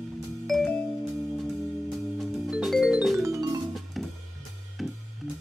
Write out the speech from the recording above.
(no speech)